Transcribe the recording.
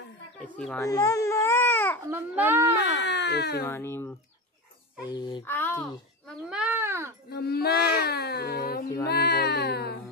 ये शिवानी। मम्मा। ये शिवानी, ये आओ मम्मा। मम्मा। ये शिवानी बोल रही है।